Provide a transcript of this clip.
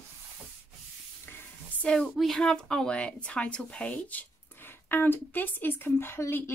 So we have our title page, and this is completely